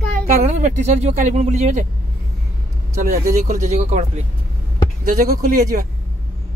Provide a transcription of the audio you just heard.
କାରଣ ବ୍ୟାଟେରୀ ସରିଯିବ, କାଲି ପୁଣି ବୁଲିଯିବେ ଯେ। ଚାଲ ଜେଜେ ଖୋଲ, ଜେଜେ କବାଟ ଖୋଲି, ଜେଜେ ଖୋଲି ଯିବା।